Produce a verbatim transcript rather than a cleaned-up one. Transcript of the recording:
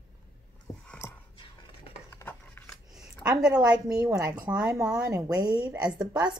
I'm gonna like me when I climb on and wave as the bus